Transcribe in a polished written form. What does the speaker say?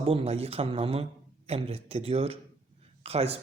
Sabunla yıkanmamı emretti diyor Kays.